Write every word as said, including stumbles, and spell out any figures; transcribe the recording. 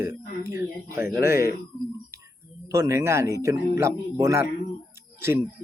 ข่อยก็เลย ทนเฮ็ดงานอีกจนรับโบนัส สิ้น